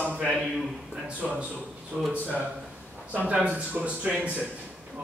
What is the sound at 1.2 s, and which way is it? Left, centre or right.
Speech, centre.